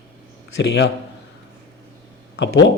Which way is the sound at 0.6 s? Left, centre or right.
Left.